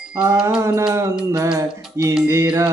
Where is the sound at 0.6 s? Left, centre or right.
Right.